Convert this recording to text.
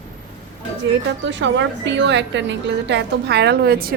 যে এটা তো সবার প্রিয় একটা নেকলেস, এটা এত ভাইরাল হয়েছিল।